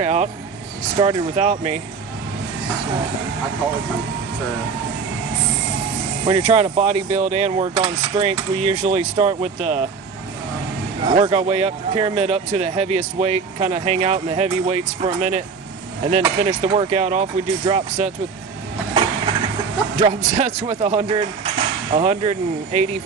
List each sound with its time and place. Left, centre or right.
0.0 s vehicle: right
0.9 s speech: right
6.2 s speech: right
11.1 s speech: right
20.0 s speech: right